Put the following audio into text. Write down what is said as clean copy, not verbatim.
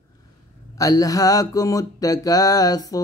আলহাকুমুত তাকাসুর।